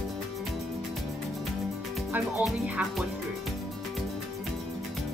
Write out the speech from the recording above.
I'm only halfway through.